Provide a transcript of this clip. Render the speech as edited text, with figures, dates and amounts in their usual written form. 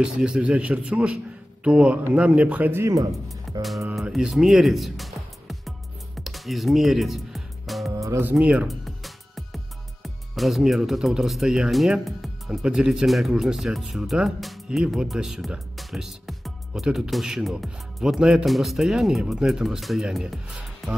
Если взять чертеж, то нам необходимо измерить размер вот этого вот расстояния поделительной окружности отсюда и вот до сюда. То есть вот эту толщину. Вот на этом расстоянии.